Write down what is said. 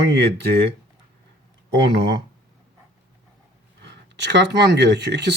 17, 10'u çıkartmam gerekiyor. 2.